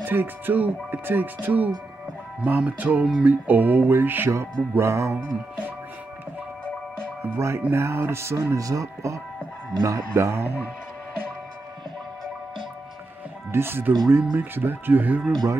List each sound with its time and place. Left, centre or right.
0.0 s speech: right
4.3 s speech: right
7.0 s music: right
7.3 s speech: right
13.5 s speech: right